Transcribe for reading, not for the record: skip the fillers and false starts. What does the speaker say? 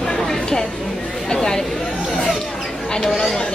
Okay, I got it. I know what I want.